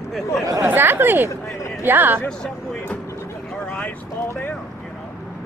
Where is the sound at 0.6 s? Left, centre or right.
Right.